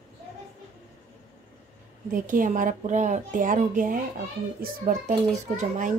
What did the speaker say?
देखिए हमारा पूरा तैयार हो गया है। अब हम इस बर्तन में इसको जमाएंगे।